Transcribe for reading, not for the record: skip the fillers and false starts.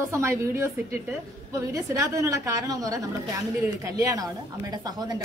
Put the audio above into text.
ദിവസമായി വീഡിയോസ് ഇട്ടിട്ട്, ഇപ്പോൾ വീഡിയോസ് ഇടാത്തതിനുള്ള കാരണം എന്ന് പറയാൻ നമ്മുടെ ഫാമിലിയിൽ ഒരു കല്യാണമാണ്. അമ്മയുടെ സഹോദരന്റെ.